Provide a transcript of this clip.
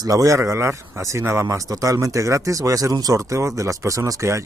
La voy a regalar así nada más, totalmente gratis. Voy a hacer un sorteo de las personas que